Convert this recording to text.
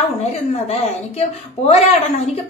ഉണരുന്നത്. എനിക്ക് പോരാടണം, എനിക്ക്.